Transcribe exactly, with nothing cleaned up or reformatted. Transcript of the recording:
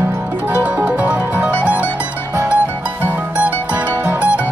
(no speech)